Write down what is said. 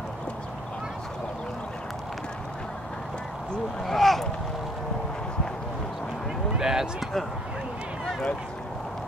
That's.